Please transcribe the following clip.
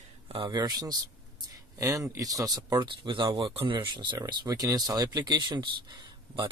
versions, and it's not supported with our conversion service. We can install applications, but